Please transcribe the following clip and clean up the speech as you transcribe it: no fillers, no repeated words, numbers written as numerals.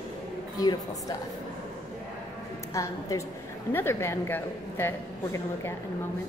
Beautiful stuff. There's another Van Gogh that we're going to look at in a moment.